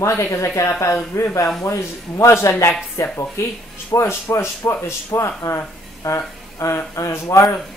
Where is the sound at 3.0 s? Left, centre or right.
Left.